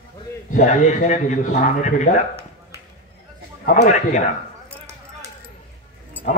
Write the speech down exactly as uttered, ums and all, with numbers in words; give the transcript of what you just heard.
চালিয়েছেন, কিন্তু সামনে ফিল্ডার, আবার একটি রান।